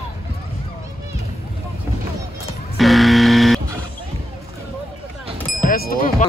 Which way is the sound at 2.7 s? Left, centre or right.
Centre.